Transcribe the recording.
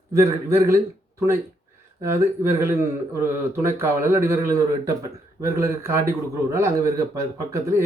இவர்களின் துணை, அதாவது இவர்களின் ஒரு துணை காவலர், இவர்களின் ஒரு எட்டப்பன், இவர்களுக்கு காட்டி கொடுக்குற ஒரு ஆள் அங்கே இவர்கள் பக்கத்தில்.